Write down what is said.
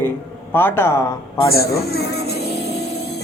పాట పాడారు.